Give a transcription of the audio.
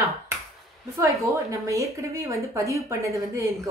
Before I go, நம்ம ஏற்கனவே வந்து பதிவு பண்ணது வந்து எனக்கு.